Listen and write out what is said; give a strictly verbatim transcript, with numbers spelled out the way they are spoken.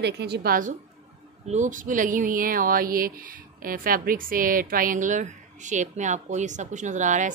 देखें जी बाजू लूप्स भी लगी हुई हैं और ये फैब्रिक से ट्रायंगुलर शेप में आपको ये सब कुछ नज़र आ रहा है।